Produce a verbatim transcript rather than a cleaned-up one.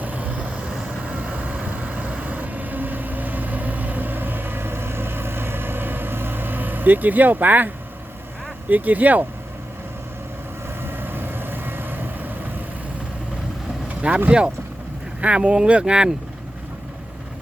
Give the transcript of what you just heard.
อีกกี่เที่ยวป๋า อีกกี่เที่ยว สามเที่ยว ห้าโมงเลิกงาน